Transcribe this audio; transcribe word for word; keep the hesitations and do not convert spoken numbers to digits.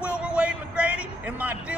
Wilbur Wade McGrady and my deal.